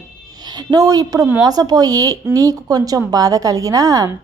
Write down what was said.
నువ్వు ఇప్పుడు మోసపోయి నీకు కొంచెం బాధ కలిగినా.